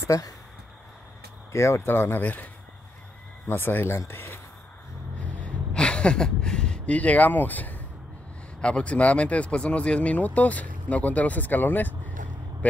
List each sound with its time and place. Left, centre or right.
1.5 s speech: left
5.2 s a sound: centre
8.5 s speech: centre